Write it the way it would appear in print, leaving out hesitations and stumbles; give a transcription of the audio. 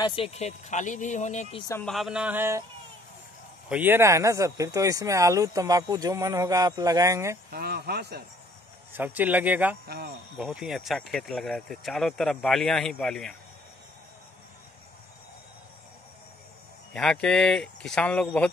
ऐसे खेत खाली भी होने की संभावना है। हो ये रहा है ना सर, फिर तो इसमें आलू तंबाकू जो मन होगा आप लगाएंगे। हाँ हाँ सर, सब चीज लगेगा। हाँ। बहुत ही अच्छा खेत लग रहा है, चारों तरफ बालियां ही बालियां। यहाँ के किसान लोग बहुत।